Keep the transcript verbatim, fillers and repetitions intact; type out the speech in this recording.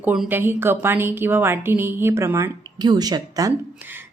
कोणत्याही कपाने किंवा वाटीने हे प्रमाण घेऊ शकतात.